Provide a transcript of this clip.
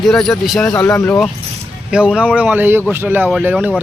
मंदिराच्या दिशेने चाललो आम्ही लोक. या उन्हामुळे मला ही एक गोष्ट लय आवडलेली आणि.